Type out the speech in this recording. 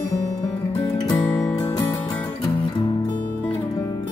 (no speech)